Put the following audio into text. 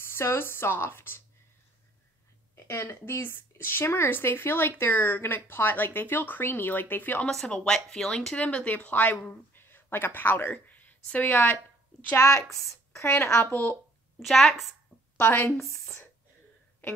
So soft. And these shimmers, they feel like they're gonna apply, like they feel creamy, like they feel almost have a wet feeling to them, but they apply like a powder. So we got Jack's, Cran Apple, Jack's, Buns, and